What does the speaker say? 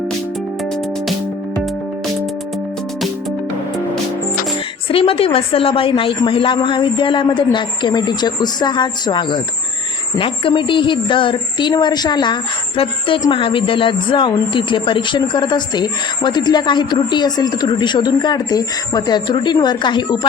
श्रीमती वत्सलाबाई नाईक महिला महाविद्यालयामध्ये नॅक कमिटीचे उत्साहात स्वागत. नॅक कमिटी ही दर 3 वर्षाला प्रत्येक महाविद्यालयात जाऊन तिथले परीक्षण करत असते व तिथल्या काही त्रुटी असेल तर त्रुटी शोधून काढते व त्या त्रुटींवर काही उपाय.